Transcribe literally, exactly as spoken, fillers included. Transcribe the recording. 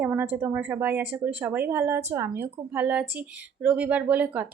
কেমন আছো তোমরা সবাই? আশা করি সবাই ভালো আছো, আমিও খুব ভালো আছি। রবিবার বলে কথা।